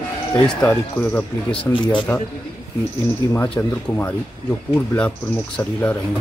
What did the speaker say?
23 तारीख को एक एप्लीकेशन दिया था कि इनकी मां चंद्र कुमारी, जो पूर्व ब्लॉक प्रमुख सरीला रही।